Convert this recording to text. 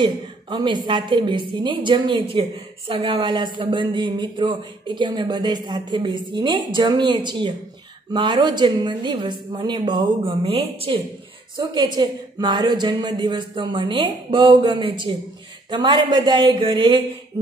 અમે સાથે બેસીને જમીએ છીએ. સગાવાલા, સંબંધી, મિત્રો, એ કે અમે બધા સાથે બેસીને જમીએ છીએ. મારો જન્મદિવસ મને બહુ ગમે છે. શું કે છે? મારો જન્મદિવસ તો મને બહુ ગમે છે. તમારે બધાએ ઘરે.